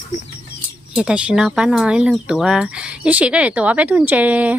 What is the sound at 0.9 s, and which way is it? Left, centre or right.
Speech, centre.